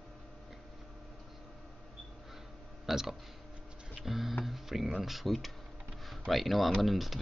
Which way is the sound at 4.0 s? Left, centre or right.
Centre.